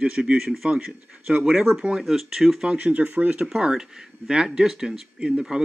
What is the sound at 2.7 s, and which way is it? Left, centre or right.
Speech, right.